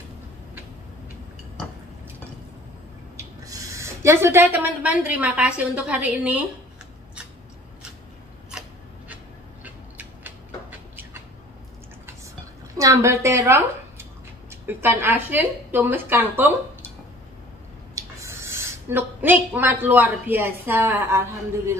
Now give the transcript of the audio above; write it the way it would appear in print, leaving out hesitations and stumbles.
Ya sudah teman-teman, terima kasih untuk hari ini. Nyambel terong, ikan asin, tumis kangkung, nikmat luar biasa, alhamdulillah.